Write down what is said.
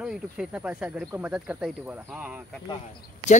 YouTube से इतना पैसा है, गरीब को मदद करता है यूट्यूब वाला। हाँ हाँ, करता है।